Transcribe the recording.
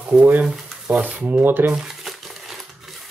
Распакуем, посмотрим.